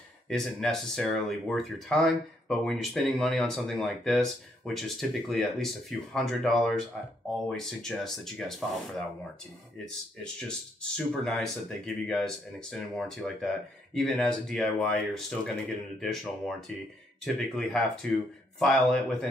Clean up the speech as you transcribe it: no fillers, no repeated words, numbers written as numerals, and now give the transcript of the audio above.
isn't necessarily worth your time, but when you're spending money on something like this, which is typically at least a few hundred dollars, I always suggest that you guys file for that warranty. It's just super nice that they give you guys an extended warranty like that. Even as a DIY, you're still going to get an additional warranty. Typically have to file it within